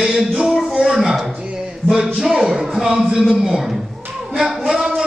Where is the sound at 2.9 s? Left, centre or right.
Right.